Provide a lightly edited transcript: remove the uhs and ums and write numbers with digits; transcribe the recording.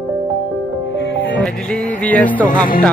Finally वीयर्स तो हम।